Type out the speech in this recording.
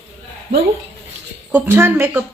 बघू. खूप छान मेकअप.